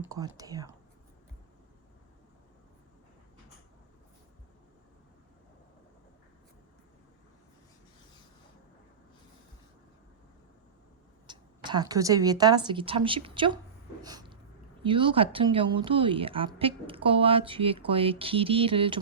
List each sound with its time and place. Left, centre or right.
0.0 s speech: centre
11.3 s speech: centre
14.0 s a sound: centre
14.8 s speech: centre